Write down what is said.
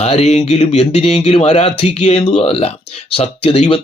ആരെയെങ്കിലും എന്തിനെയെങ്കിലും ആരാധിക്കുക എന്നതല്ല. സത്യദൈവ.